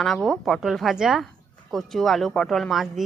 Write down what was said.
বানাবো পটল ভাজা, কচু আলু পটল মাছ দিয়ে।